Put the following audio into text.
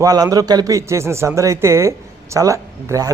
వాళ్ళందరూ కలిపి చేసిన సందడి అయితే చాలా గ్రాండ్.